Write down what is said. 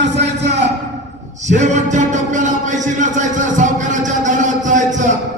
नसायचं, शेवटच्या टप्प्याला पैसे नसायचं, सावकाराच्या दारात जायचं.